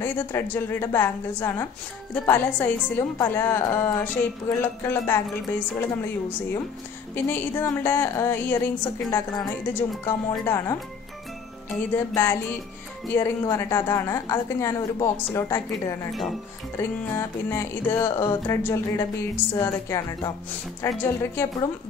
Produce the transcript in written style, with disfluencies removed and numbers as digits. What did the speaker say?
ഇത് thread ജ്വല്ലറിയുടെ bangles ആണ്. ഇത് പല സൈസിലും പല ഷേപ്പുകളിലൊക്കെയുള്ള ബാംഗിൾ ബേസുകൾ നമ്മൾ യൂസ് ചെയ്യും. പിന്നെ ഇത് നമ്മുടെ ഇയറിങ്സ് ഒക്കെ ഉണ്ടാക്കുന്നതാണ്. ഇത് ജുംക മോൾഡാണ്. ഇത് ബാലി ഇയറിംഗ് എന്ന് പറഞ്ഞിട്ട് അതാണ്. അതൊക്കെ ഞാൻ ഒരു ബോക്സിലോട്ടാക്കി ഇടുകയാണ് കേട്ടോ. റിങ്, പിന്നെ ഇത് ത്രെഡ് ജ്വല്ലറിയുടെ ബീഡ്സ്, അതൊക്കെയാണ് കേട്ടോ. ത്രെഡ് ജ്വല്ലറിക്ക് എപ്പോഴും